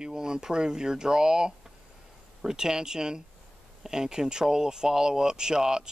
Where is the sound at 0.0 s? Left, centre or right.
Centre.